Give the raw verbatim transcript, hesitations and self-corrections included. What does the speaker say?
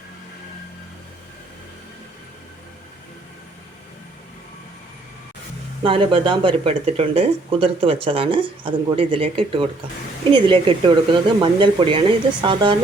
നാല് ബദാം പരിപ്പ് എടുത്തിട്ടുണ്ട്, കുതിർത്ത് വെച്ചതാണ്. അതും കൂടി ഇതിലേക്ക് ഇട്ട് കൊടുക്കാം. ഇനി ഇതിലേക്ക് ഇട്ട് കൊടുക്കുന്നത് മഞ്ഞൾപ്പൊടിയാണ്. ഇത് സാധാരണ